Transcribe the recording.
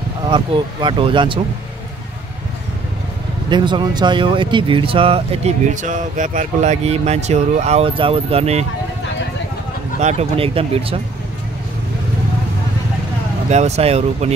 अर्को बाटो जान्छौँ। देख्न सक्नुहुन्छ यो यति भिड छ, यति भिड छ। व्यापारको लागि मान्छेहरू आवत जावत गर्ने बाटो पनि एकदम भिड छ। व्यवसायहरू पनि।